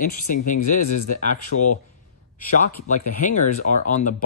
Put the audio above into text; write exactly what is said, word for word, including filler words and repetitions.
Interesting things is, is the actual shock, like the hangers are on the